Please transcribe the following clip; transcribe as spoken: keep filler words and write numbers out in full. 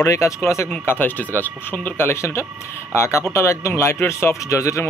কাজ করা আছে, একদম কাঁথা স্টিচের কাজ, খুব সুন্দর কালেকশন এটা। কাপড়টা একদম light weight soft জর্জেটের।